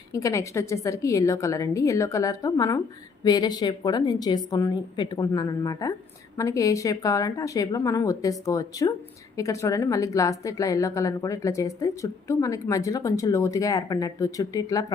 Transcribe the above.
ఇంకా నెక్స్ట్ వచ్చేసరికి yellow colour అండి. ఎల్లో కలర్తో మనం వేరే షేప్ కూడా నేను చేసుకుని పెట్టుకుంటున్నాను అనమాట. మనకి ఏ షేప్ కావాలంటే ఆ షేప్లో మనం ఒత్తేసుకోవచ్చు. ఇక్కడ చూడండి, మళ్ళీ గ్లాస్తో ఇట్లా ఎల్లో కలర్ని కూడా ఇట్లా చేస్తే చుట్టూ మనకి మధ్యలో కొంచెం లోతుగా ఏర్పడినట్టు చుట్టూ ఇట్లా.